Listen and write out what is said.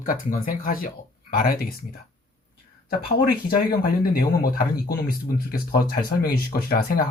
같은 건 생각하지 말아야 되겠습니다. 자, 파월의 기자회견 관련된 내용은 뭐 다른 이코노미스트 분들께서 더 잘 설명해 주실 것이라 생각하고.